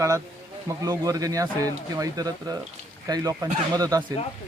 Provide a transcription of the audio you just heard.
काळात मग लोकवर्गणी असेल किंवा इतरत्र काही लोकांची मदत असेल.